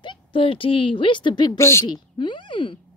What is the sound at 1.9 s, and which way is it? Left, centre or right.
Speech, left.